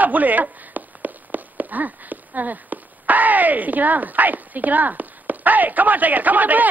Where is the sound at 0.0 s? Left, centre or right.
Right.